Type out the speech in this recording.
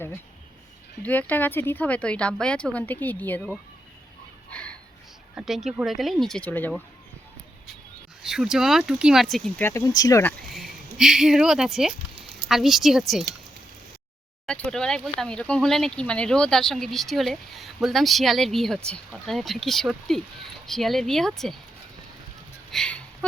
যাবে। দু একটা গাছে দিতে হবে তো, ওই ডাব্বাই আছে ওখান থেকেই দিয়ে দেবো। আর ট্যাঙ্কি ভরে গেলেই নিচে চলে যাব। সূর্য মামা টুকি মারছে কিন্তু এতক্ষণ ছিল না। রোদ আছে আর বৃষ্টি হচ্ছে। ছোটোবেলায় বলতাম এরকম হলে নাকি, মানে রোদ আর সঙ্গে বৃষ্টি হলে বলতাম শিয়ালের বিয়ে হচ্ছে। কথা এটা কি সত্যি? শিয়ালের বিয়ে হচ্ছে?